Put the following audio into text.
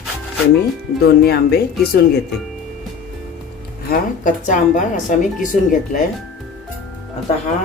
ते मी दोन्ही आंबे किसून घेते. हा कच्चा आंबा असा मी किसून घेतला आहे. आता हा.